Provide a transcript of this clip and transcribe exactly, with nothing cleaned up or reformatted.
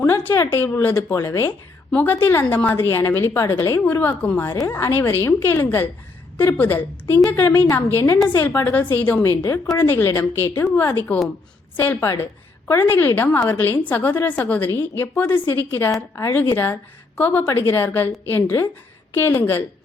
உணர்ச்சி அட்டையில் உள்ளது போலவே முகத்தில் அந்த மாதிரியான வெளிப்பாடுகளை உருவாக்குமாறு அனைவரையும் கேளுங்கள். திருப்புதல். திங்கட்கிழமை நாம் என்னென்ன செயல்பாடுகள் செய்தோம் என்று குழந்தைகளிடம் கேட்டு விவாதிக்கவும். செயல்பாடு. குழந்தைகளிடம் அவர்களின் சகோதர சகோதரி எப்போது சிரிக்கிறார், அழுகிறார், கோபப்படுகிறார்கள் என்று கேளுங்கள்.